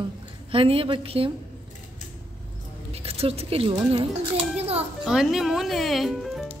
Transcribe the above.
Haniye bakayım. Bir kıtırtı geliyor, o ne? Annem o ne?